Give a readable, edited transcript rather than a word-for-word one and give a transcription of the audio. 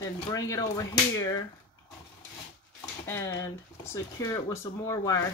Then bring it over here and secure it with some more wire.